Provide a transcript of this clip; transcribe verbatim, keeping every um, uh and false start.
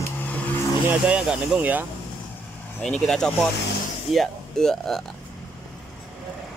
Ini aja yang nggak nenggung ya. Nah, ini kita copot. Iya. Uh, uh.